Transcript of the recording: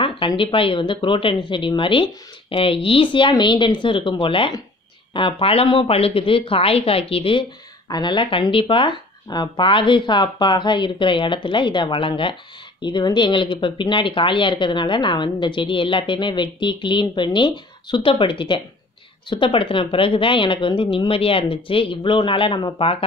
கண்டிப்பாக இது வந்து குரோட்டன் செடி மாதிரி ஈஸியாக மெயின்டெனன்ஸும் இருக்கும் போல். பழமும் பழுக்குது, காய் காய்க்குது. அதனால் கண்டிப்பாக பாதுகாப்பாக இருக்கிற இடத்துல இதை வளங்க. இது வந்து எங்களுக்கு இப்போ பின்னாடி காலியாக இருக்கிறதுனால நான் வந்து இந்த செடி எல்லாத்தையுமே வெட்டி க்ளீன் பண்ணி சுத்தப்படுத்திட்டேன். சுத்தப்படுத்தின பிறகு தான் எனக்கு வந்து நிம்மதியாக இருந்துச்சு. இவ்வளோ நாளாக நம்ம பார்க்க.